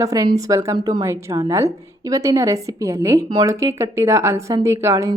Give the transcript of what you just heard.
Hello friends, welcome to my channel. ಇವತ್ತಿನ ರೆಸಿಪಿಯಲ್ಲಿ ಮೊಳಕೆ ಕಟ್ಟಿದ ಅಲಸಂದಿ ಕಾಳಿನ.